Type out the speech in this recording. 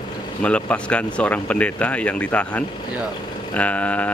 Melepaskan seorang pendeta yang ditahan. Ya.